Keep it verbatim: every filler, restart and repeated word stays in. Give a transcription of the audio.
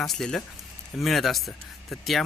असलेलं मिळत असतं. तर त्या.